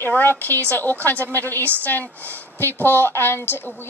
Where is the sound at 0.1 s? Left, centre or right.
Left.